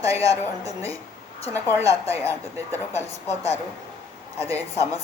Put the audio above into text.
అత్తయ్య గారు అంటుంది, చిన్న కోళ్ళ అత్తయ్య అంటుంది. ఇద్దరు కలిసిపోతారు, అదేం సమస్య.